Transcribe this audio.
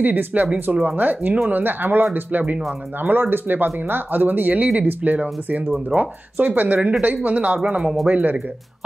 Display அப்படின்னு சொல்லுவாங்க, இன்னொன்று வந்து அமோலெட் டிஸ்பிளே அப்படின்னுவாங்க. இந்த அமோலெட் டிஸ்பிளே பார்த்தீங்கன்னா அது வந்து எல்இடி டிஸ்பிளேல வந்து சேர்ந்து வந்துடும். ஸோ இப்போ இந்த ரெண்டு டைப் வந்து நார்மலாக நம்ம மொபைலில் இருக்குது.